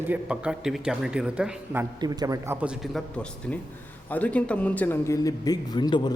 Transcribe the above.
ಪಕ್ಕ TV cabinet ಇರುತ್ತೆ. ನಾನು TV cabinet ಆಪೋಸಿಟಿಂದ ತೋರಿಸ್ತೀನಿ. ಅದಕ್ಕಿಂತ ಮುಂಚೆ ನನಗೆ ಇಲ್ಲಿ ಬಿಗ್ ವಿಂಡೋ ಬರುತ್ತೆ.